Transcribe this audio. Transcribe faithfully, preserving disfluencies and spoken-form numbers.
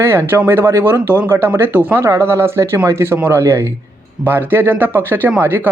यांच्या उमेदवारीवरून दोन गटामध्ये तुफान राडा झाला असल्याची माहिती समोर आली आहे. भारतीय जनता पक्षाचे माजी.